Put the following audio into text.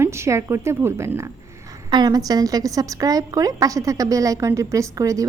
Share করতে ভুলবেন না। আর আমার চ্যানেলটাকে সাবস্ক্রাইব করে পাশে থাকা বেল আইকনটি প্রেস করে দিবেন।